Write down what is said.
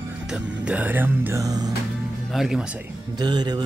A ver qué más hay.